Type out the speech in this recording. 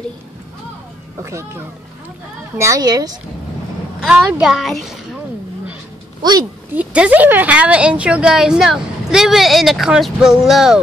Okay, good. Now yours. Oh, God. Wait, does it even have an intro, guys? No. Leave it in the comments below.